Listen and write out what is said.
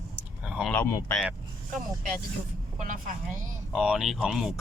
ของเราหมู่8 ก็หมู่8จะอยู่คนละฝั่งไง อ๋อ นี่ของหมู่